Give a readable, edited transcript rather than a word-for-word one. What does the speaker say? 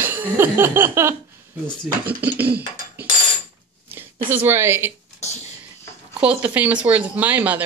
We'll see. This is where I quote the famous words of my mother.